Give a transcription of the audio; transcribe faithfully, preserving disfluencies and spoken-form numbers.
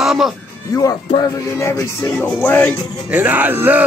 Mama, you are perfect in every single way, and I love